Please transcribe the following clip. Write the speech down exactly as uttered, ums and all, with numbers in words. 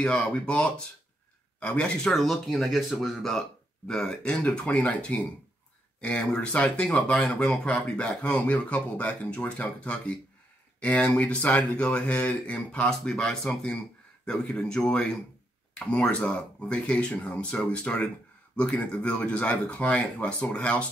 Uh, we bought, uh, we actually started looking, I guess it was about the end of twenty nineteen. And we were deciding, thinking about buying a rental property back home. We have a couple back in Georgetown, Kentucky. And we decided to go ahead and possibly buy something that we could enjoy more as a vacation home. So we started looking at the villages. I have a client who I sold a house